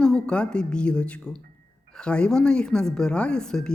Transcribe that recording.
Гукати білочку. Хай вона їх назбирає собі.